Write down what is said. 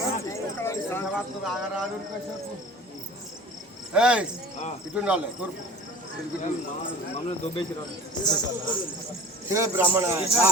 ఏయ్, ఇటు ఉండాలి తూర్పు. మమ్మల్ని దొబ్బేసి. హే బ్రాహ్మణ.